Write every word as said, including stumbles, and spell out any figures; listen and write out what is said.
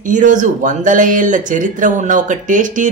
ఈరోజు వందల ఏళ్ల చరిత్ర ఉన్న ఒక టేస్టీ.